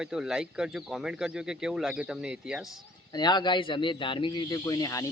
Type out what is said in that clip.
તો લાઈક કરજો, કોમેન્ટ કરજો કે કેવું લાગ્યું તમને ઇતિહાસ. અને હા ગાઈસ, અમે ધાર્મિક રીતે કોઈને હાનિ.